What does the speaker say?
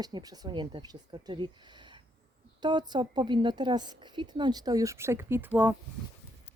Wcześnie przesunięte wszystko, czyli to, co powinno teraz kwitnąć, to już przekwitło.